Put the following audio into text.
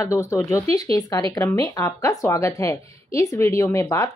दोस्तों, ज्योतिष के इस कार्यक्रम में आपका स्वागत है। इस वीडियो में बात